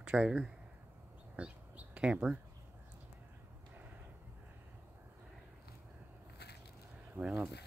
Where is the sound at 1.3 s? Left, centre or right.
Centre.